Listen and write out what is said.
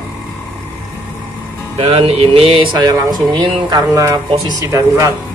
Dan ini saya langsungin karena posisi darurat.